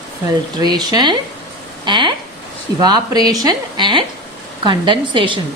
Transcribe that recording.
Filtration and evaporation and condensation.